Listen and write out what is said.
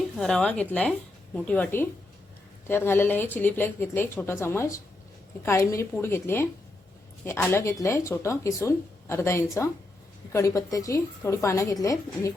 रवा घेतला आहे मोठी वाटी, त्यात घालेलं आहे चिली फ्लेक्स घेतले एक छोटा चमच, हे काळी मिरी पूड घेतली आहे, हे आलं घेतलं आहे छोटं किसून अर्धा इंच, कढीपत्त्याची थोडी पानं घेतली आहेत आणि.